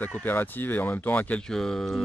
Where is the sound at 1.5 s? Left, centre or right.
Centre.